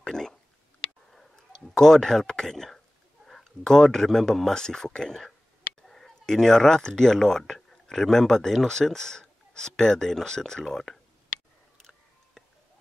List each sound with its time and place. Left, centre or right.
0.0 s speech: centre
1.5 s speech: centre
4.6 s speech: centre